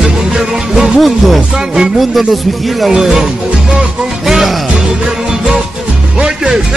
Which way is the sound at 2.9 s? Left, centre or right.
Centre.